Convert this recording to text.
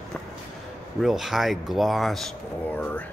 Real high gloss or